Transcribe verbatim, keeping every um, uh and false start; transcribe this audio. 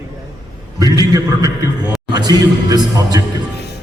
Building a protective wall achieve this objective.